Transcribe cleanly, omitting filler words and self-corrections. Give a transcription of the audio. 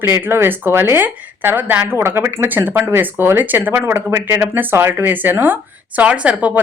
ప్లేట్లో వేసుకోవాలి. తర్వాత దాంట్లో ఉడకబెట్టుకున్న చింతపండు వేసుకోవాలి. చింతపండు ఉడకబెట్టేటప్పుడు నేను సాల్ట్ వేసాను. సాల్ట్ సరిపోతే.